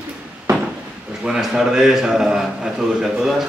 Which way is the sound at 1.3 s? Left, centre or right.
Centre.